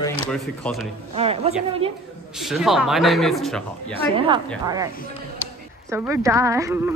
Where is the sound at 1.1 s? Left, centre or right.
Centre.